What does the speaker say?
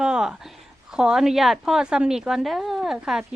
ก็ขออนุญาตพอส่ำนี้ก่อนเด้อค่ะ